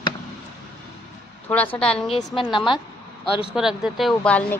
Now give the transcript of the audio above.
थोड़ा सा डालेंगे इसमें नमक और इसको रख देते हैं उबालने।